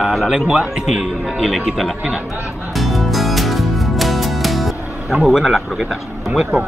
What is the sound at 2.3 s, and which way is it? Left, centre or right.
Speech, right.